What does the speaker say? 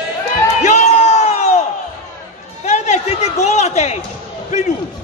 Jo! Felbeč, dejte góla teď! V klidu!